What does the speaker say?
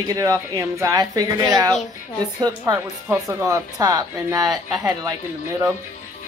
Get it off Amazon. I figured it out. This hook part was supposed to go up top and not, I had it like in the middle.